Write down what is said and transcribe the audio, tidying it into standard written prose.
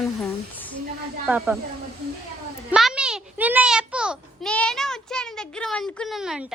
పాపం మమ్మీ నిన్న చెప్పు, నేను వచ్చాను దగ్గర వండుకున్నానంట.